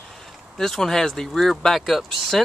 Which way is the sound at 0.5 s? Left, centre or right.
Centre.